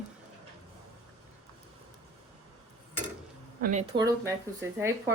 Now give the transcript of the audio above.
અને થોડુંક નાખ્યું છે જાયફળ.